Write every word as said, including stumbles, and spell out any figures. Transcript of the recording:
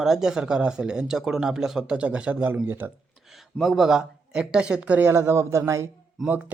राज्य सरकार असेल, यांच्याकडून आपल्या स्वतःच्या घशात घालून घेतात. मग बघा, एकटा शेतकरी याला जबाबदार नाही. मग.